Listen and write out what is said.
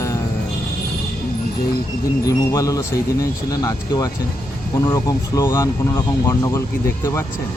যেই দিন রিমুভাল হলো সেই দিনেই ছিলেন, আজকেও আছেন। কোনো রকম স্লোগান, কোনো রকম গণ্ডগোল কি দেখতে পাচ্ছেন?